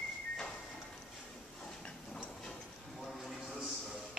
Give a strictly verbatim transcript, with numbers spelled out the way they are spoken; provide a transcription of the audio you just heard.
Use this stuff.